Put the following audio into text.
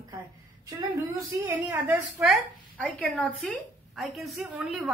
Children, do you see any other square? I cannot see. I can see only one.